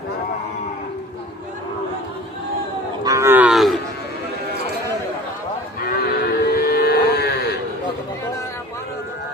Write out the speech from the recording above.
(no speech)